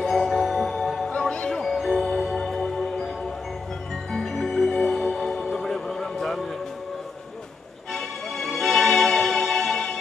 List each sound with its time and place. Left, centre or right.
0.1 s music: centre
1.1 s music: centre
1.5 s music: centre
4.1 s music: centre
7.9 s music: centre